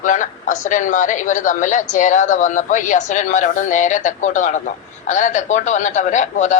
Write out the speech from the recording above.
അസുരന്മാര് ഇവർ തമ്മിൽ ചേരാതെ വന്നപ്പോ ഈ അസുരന്മാർ അവിടെ നേരെ തെക്കോട്ട് നടന്നു. അങ്ങനെ തെക്കോട്ട് വന്നിട്ട് അവര്